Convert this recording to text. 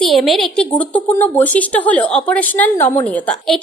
এর একটি গুরুত্বপূর্ণ বৈশিষ্ট্য হল অপারেশনাল নমনীয়তা। এটি